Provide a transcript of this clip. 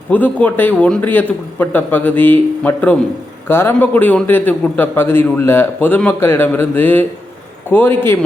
புதுக்கோட்டை ஒன்றியத்துக்குட்பட்ட பகுதி மற்றும் கரம்பக்குடி ஒன்றியத்துக்குட்பட்ட பகுதியில் உள்ள பொதுமக்களிடமிருந்து கோரிக்கை.